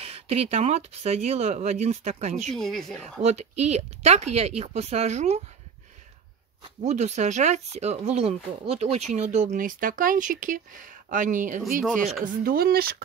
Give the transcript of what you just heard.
Три томата посадила в один стаканчик. Вот, и так я их посажу, буду сажать в лунку. Вот очень удобные стаканчики. Они, видите, с донышком.